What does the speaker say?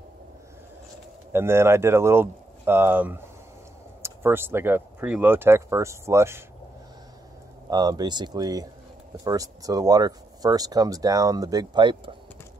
And then I did a little first, like a pretty low-tech first flush. Basically, so the water first comes down the big pipe.